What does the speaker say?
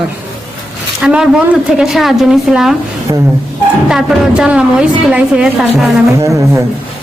আমি আমার বন্ধুর থেকে সাহায্য নিয়েছিলাম, তারপরে জানলাম ওই স্কুল আইছে, তার কারণে আমি। হ্যাঁ।